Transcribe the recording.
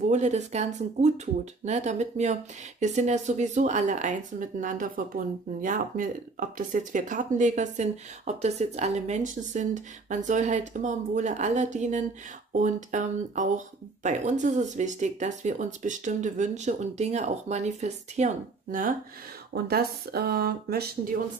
Wohle des Ganzen gut tut, ne? Damit wir sind ja sowieso alle eins und miteinander verbunden, ja, ob das jetzt wir Kartenleger sind, ob das jetzt alle Menschen sind, man soll halt immer im Wohle aller dienen und auch bei uns ist es wichtig, dass wir uns bestimmte Wünsche und Dinge auch manifestieren, ne? Und das möchten die uns